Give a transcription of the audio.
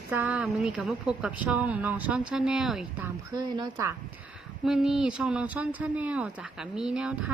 จ้ามื้อนี้ก็มาพบกับช่องน้องช่อน Channel อีกตามเคยเนาะจ้ะ มื้อนี้ช่องน้องช่อน Channel จ้ะก็มีแนวทาง